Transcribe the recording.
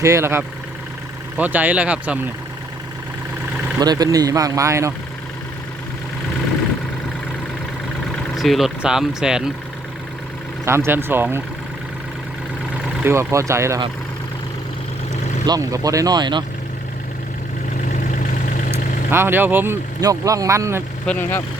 เคแล้วครับ พอใจแล้วครับส่ำนี่ บ่ได้เป็นหนี้มากมายเนาะ ซื้อรถ 300,000 320,000 ถือว่าพอใจแล้วครับ ร่องก็บ่ได้น้อยเนาะ เอา เดี๋ยวผมยกร่องมันให้เพิ่นครับ